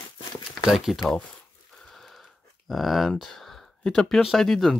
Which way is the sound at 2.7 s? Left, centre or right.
Centre.